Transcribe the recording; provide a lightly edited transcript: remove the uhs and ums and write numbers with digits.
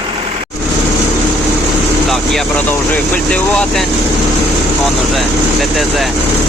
Так, я продовжую культивувати. Он уже ДТЗ.